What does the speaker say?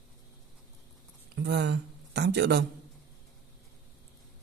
Và 8 triệu đồng.